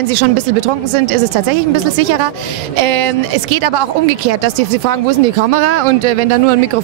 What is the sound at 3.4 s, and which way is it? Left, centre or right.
Speech, right.